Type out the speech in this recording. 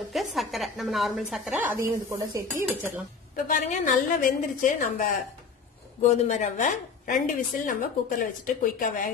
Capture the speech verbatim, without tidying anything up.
சர்க்கரை, நம்ம நார்மல் சர்க்கரை, அதையும் இது கூட சேர்த்து வச்சிடலாம். இப்ப பாருங்க, நல்லா வெந்துருச்சு நம்ம கோதுமை ரவை. ரெண்டு விசில் நம்ம குக்கர்ல வச்சுட்டு குயிக்கா வேக.